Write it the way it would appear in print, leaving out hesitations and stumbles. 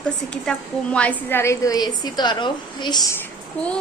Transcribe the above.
কাছে কিতাব কমো আইসি যারে দই এসি তো আরো ইস খুব।